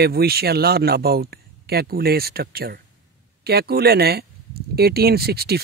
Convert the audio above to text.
We shall learn about Kekule structure. Kekule ने 1865।